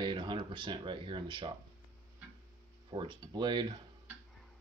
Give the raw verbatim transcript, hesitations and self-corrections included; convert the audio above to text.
Made a hundred percent right here in the shop. Forged the blade.